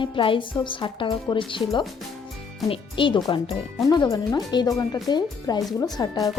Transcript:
Price সব 60 টাকা করে ছিল, মানে এই দোকানটায়, অন্য দোকানে নয়, এই দোকানটাতে প্রাইসগুলো 60 টাকা।